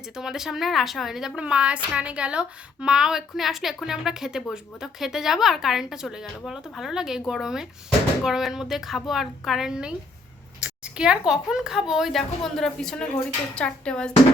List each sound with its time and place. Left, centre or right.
0.2 s a woman's voice: centre